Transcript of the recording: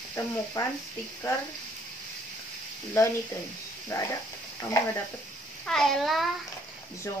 Temukan stiker Looney Tunes. Nggak ada. Kamu nggak dapet. Ayolah. Zone.